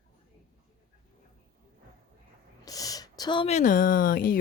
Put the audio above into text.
처음에는 이